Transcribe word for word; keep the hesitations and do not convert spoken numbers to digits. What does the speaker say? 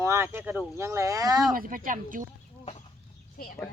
เจ๊กระดูกยังแล้ว มันจะไปจำจุ